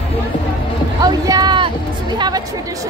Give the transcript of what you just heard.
Oh yeah, so we have a tradition.